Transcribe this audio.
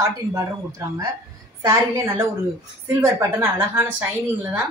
சாட்டின் பார்டரும் கொடுத்துறாங்க. சாரிலே நல்ல ஒரு சில்வர் பட்டன் அழகான ஷைனிங்ல தான்.